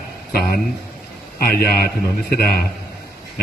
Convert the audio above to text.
ศาล อาญาถนนรัชดา